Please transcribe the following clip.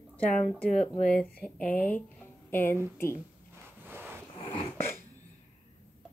So I'm going to do it with A and D.